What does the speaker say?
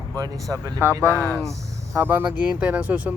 Morning sa Pilipinas. Habang naghihintay ng susunod.